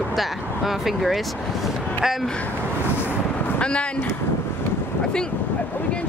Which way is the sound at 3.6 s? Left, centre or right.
Left.